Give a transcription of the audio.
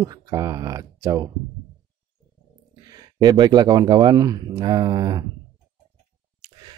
Kacau. Oke, baiklah kawan-kawan. Nah,